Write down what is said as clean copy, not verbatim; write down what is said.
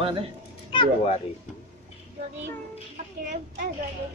Mana teh? 2000. 2000, 4000, 2000.